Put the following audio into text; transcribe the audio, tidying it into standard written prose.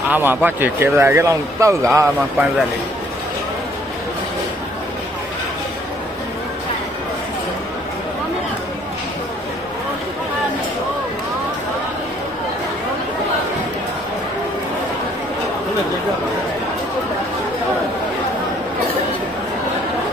ꓮ ꓟ ꓑ ꓕꓲ ꓗꓷ ꓐꓯ ꓗꓷ ꓡꓳ ꓔꓳ ꓖ ꓟ ꓑ ꓤ ꓡꓰ.